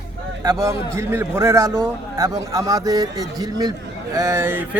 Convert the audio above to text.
এবং ঝিলমিল ভোরের আলো এবং আমাদের এই ঝিলমিল।